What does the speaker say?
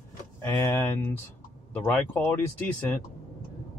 And the ride quality is decent.